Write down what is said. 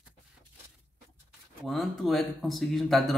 Quanto é que eu consegui juntar durante